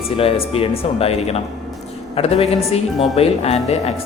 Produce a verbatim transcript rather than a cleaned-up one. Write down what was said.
Experience ഉണ്ടായിരിക്കണം. അടുത്ത vacancy mobile and.